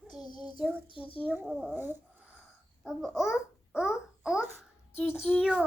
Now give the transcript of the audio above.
Cicio, cicio. O, o, o, cicio.